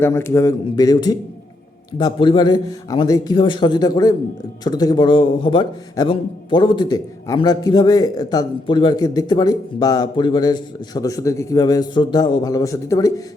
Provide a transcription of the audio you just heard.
আমরা কীভাবে বেড়ে উঠি বা পরিবারে আমাদের কীভাবে সহযোগিতা করে ছোটো থেকে বড় হবার এবং পরবর্তীতে আমরা কীভাবে তার পরিবারকে দেখতে পারি বা পরিবারের সদস্যদেরকে কীভাবে শ্রদ্ধা ও ভালোবাসা দিতে পারি।